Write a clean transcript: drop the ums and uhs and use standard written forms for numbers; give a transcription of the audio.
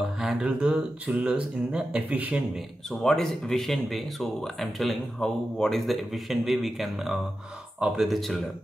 Handle the chillers in the efficient way. So what is efficient way? So I'm telling how what is the efficient way we can operate the chiller.